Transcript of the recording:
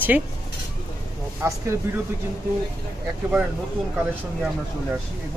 তো আজকের ভিডিওতে কিন্তু একেবারে নতুন কালেকশন নিয়ে আমরা চলে আসি।